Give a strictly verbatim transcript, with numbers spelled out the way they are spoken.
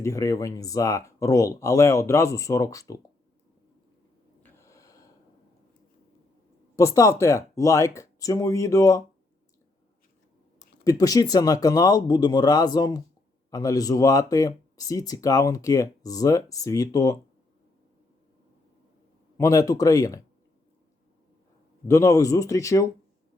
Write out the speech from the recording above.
Гривень за рол, але одразу сорок штук. Поставте лайк цьому відео. Підпишіться на канал, будемо разом аналізувати всі цікавинки з світу монет України. До нових зустрічей!